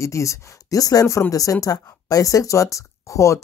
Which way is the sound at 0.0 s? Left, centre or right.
Left.